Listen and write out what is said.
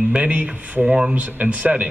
Many forms and settings.